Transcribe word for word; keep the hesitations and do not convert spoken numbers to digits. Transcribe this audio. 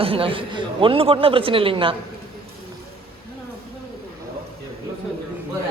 ஒன்று கொட்டினா பிரச்சனை இல்லைங்கண்ணா.